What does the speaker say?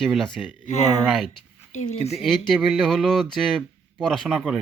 Table আছে, you are right. কিন্তু এই টেবিলে হলো যে পড়াশোনা করে।